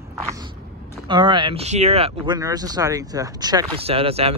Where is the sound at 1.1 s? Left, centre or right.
Centre.